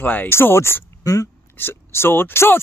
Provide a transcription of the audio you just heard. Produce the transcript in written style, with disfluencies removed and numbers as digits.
Play. Swords! Hmm? Sword? Swords!